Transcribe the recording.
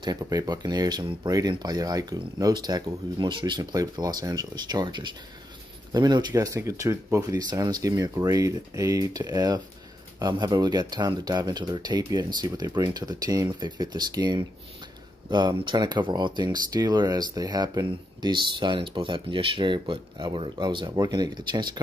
Tampa Bay Buccaneers, and Breiden Fehoko, nose tackle, who most recently played with the Los Angeles Chargers. Let me know what you guys think of both of these signings. Give me a grade, A to F. Haven't really got time to dive into their tape yet and see what they bring to the team, if they fit the scheme. Trying to cover all things Steeler as they happen. These signings both happened yesterday, but I was at work and didn't get the chance to cover.